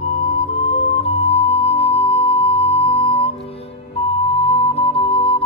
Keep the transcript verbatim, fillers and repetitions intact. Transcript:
(no speech)